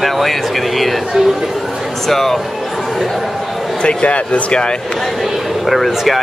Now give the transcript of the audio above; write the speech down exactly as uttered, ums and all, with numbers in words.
Now Lane is gonna eat it. So, take that, this guy. Whatever this guy.